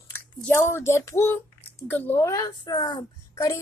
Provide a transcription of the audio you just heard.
Yellow Deadpool, Galora from Guardians.